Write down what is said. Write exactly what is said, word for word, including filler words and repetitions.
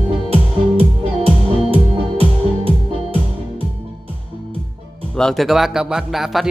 Vâng, thưa các bác, các bác đã phát hiện.